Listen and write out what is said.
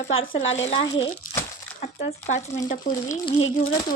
Parcel आलेलं आहे आत्ताच 5 मिनटापूर्वी. मी हे घेऊनच.